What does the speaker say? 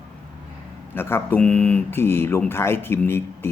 นะครับ ตรงที่ลงท้ายทีมนี้ติด